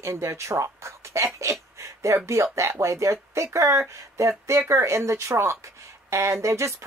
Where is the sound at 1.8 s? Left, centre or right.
Right.